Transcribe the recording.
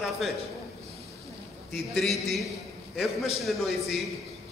Την Τρίτη έχουμε συνεννοηθεί.